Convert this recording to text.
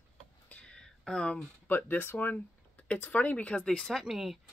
But this one, it's funny because they sent me